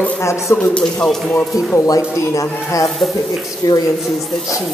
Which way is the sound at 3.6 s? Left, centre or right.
Left.